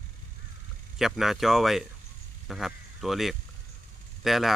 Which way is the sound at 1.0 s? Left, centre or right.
Centre.